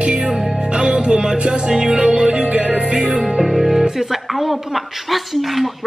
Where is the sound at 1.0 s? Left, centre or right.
Centre.